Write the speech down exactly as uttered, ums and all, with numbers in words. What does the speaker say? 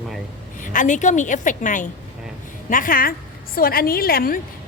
ใหม่ อันนี้ก็มีเอฟเฟกต์ใหม่ อ่า นะคะ ส่วนอันนี้แหลม